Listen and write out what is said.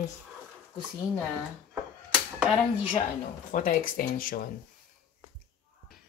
Kusina. Parang hindi siya ano, photo extension.